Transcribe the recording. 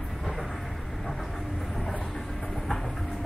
(no speech)